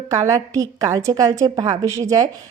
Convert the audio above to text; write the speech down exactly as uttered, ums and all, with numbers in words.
Colour ঠিক কালচে কালচে ভাব এসে যায়।